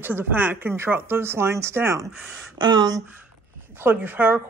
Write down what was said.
To the back and drop those lines down. Plug your power